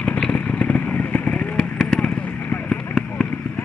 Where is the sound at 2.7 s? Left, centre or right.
Centre.